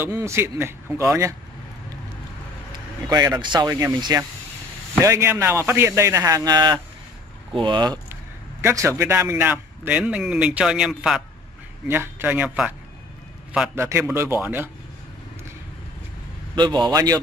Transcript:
Giống xịn này không có nhé. Quay ở đằng sau anh em mình xem. Nếu anh em nào mà phát hiện đây là hàng của các xưởng Việt Nam mình làm đến mình cho anh em phạt nhá, cho anh em phạt là thêm một đôi vỏ nữa. Đôi vỏ bao nhiêu?